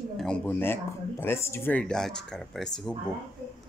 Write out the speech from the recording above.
É um boneco, parece de verdade, cara, parece robô.